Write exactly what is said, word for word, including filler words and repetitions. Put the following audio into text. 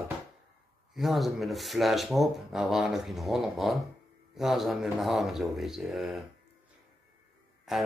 Gaan ze met een flashmob, nou waren nog geen honderd man, gaan ze aan den hangen zo, weet je. En